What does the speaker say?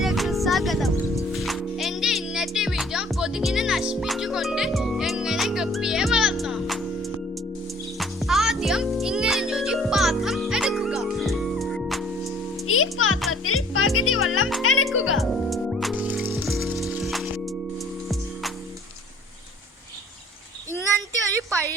സ്വാഗതം. എന്റെ ഇന്നത്തെ വീഡിയോ കൊതുകിനെ നശിപ്പിച്ചുകൊണ്ട് എങ്ങനെ ഗപ്പിയെ വളർത്താം. ആദ്യം ഇങ്ങനെ ഒരു പാത്രം എടുക്കുക. ഈ പാത്രത്തിൽ പകുതി വെള്ളം എടുക്കുക. ഇങ്ങനത്തെ ഒരു പഴയ